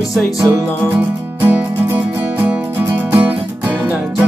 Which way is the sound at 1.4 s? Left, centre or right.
Right.